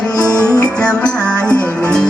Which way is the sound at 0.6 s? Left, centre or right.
Centre.